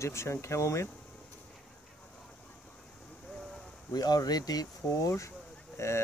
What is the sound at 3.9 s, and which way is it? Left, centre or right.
Speech, left.